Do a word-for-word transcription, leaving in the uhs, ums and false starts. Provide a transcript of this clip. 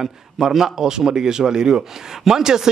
Marna hoos uma dhigayso baa la yidhi Manchester.